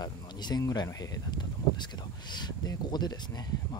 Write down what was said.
の2000ぐらいの兵だったと思うんですけど、でここでですね、